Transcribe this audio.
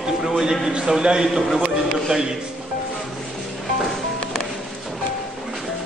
Приводять, як вставляють, то приводять до каліцтва.